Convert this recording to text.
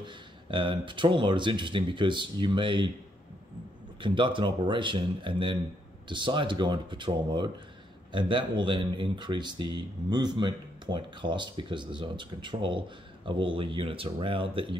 And patrol mode is interesting because you may conduct an operation and then decide to go into patrol mode, and that will then increase the movement point cost because of the zone's control of all the units around that